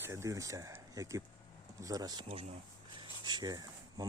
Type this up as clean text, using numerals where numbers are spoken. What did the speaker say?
Дивимося, які зараз можна ще.